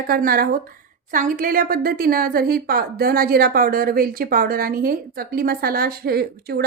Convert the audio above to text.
करणार आहोत. सांगितलेल्या पद्धतीनं जर ही धना जिरा पावडर, वेलची पावडर आणि हे चकली मसाला चिवडा.